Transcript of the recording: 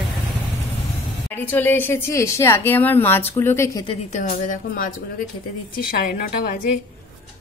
বাড়ি চলে এসেছি, এসে আগে আমার মাছগুলোকে খেতে দিতে হবে। দেখো মাছগুলোকে খেতে দিচ্ছি, 9:30 বাজে।